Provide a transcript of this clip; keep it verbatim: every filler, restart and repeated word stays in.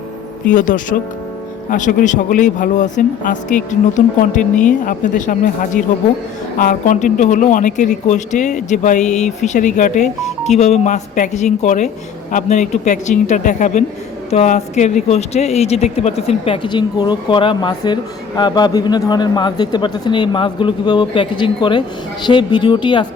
প্রিয় দর্শক, আশা করি সকলেই ভালো আছেন। আজকে একটি নতুন কন্টেন্ট নিয়ে আপনাদের সামনে হাজির হব। আর কন্টেন্টটা হলো অনেকের রিকোয়েস্টে যে ভাই, এই ফিশারি ঘাটে কীভাবে মাছ প্যাকেজিং করে, আপনারা একটু প্যাকেজিংটা দেখাবেন। তো আজকের রিকোয়েস্টে এই যে দেখতে পাচ্ছেন প্যাকেজিং করা মাছের বা বিভিন্ন ধরনের মাছ দেখতে পাচ্ছেন, এই মাছগুলো কীভাবে প্যাকেজিং করে সেই ভিডিওটি আজকে।